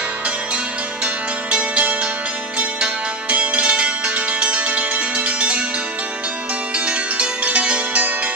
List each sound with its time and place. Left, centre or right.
1.0 s music: right
3.3 s music: right
6.9 s music: right